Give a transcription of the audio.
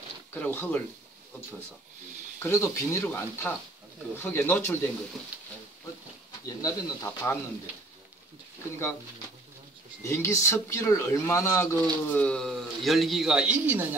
그리고 흙을 엎어서. 그래도 비닐로 안 타. 그 흙에 노출된 거든. 옛날에는 다 봤는데. 그러니까 냉기 습기를 얼마나 그 열기가 이기느냐.